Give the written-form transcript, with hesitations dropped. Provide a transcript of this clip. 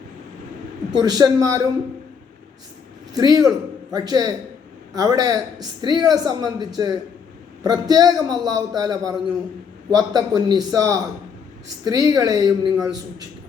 പുരുഷന്മാരും സ്ത്രീകളും. പക്ഷേ അവിടെ സ്ത്രീകളെ സംബന്ധിച്ച് പ്രത്യേകം അല്ലാഹു തആല പറഞ്ഞു, വത്തഖുന്നിസാ, സ്ത്രീകളെയും നിങ്ങൾ സൂക്ഷിക്കണം.